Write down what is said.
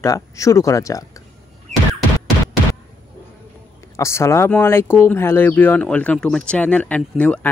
শুরু করা যাক। আসসালামু আলাইকুম, hello everyone, welcome to my channel and new.